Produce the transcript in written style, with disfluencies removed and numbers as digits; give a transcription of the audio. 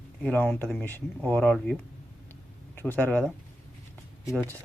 ఇలా ఉంటుంది machine overall view చూసారు కదా. ఇది వచ్చేసరికి.